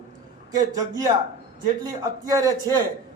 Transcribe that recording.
કે જગ્યા જેટલી અત્યારે છે.